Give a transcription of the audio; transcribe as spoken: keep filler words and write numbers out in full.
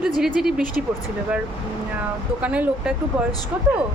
একটু ঝিরিঝিরি বৃষ্টি পড়ছিল। এবার দোকানের লোকটা একটু বয়স্ক তো।